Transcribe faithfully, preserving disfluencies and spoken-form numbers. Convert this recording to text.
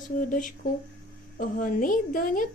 Свою дочку. Гони, доню.